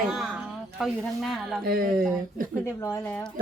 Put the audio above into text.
เขาอยู่ทางหน้าเรา เออ ยกขึ้นเรียบร้อยแล้ว